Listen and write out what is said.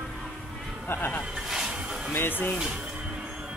Amazing.